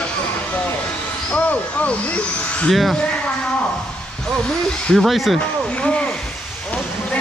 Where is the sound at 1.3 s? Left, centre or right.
Left.